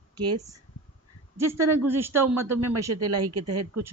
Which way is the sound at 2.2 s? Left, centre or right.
Right.